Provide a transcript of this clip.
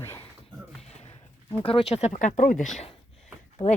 Ну, коротше, це поки пройдеш.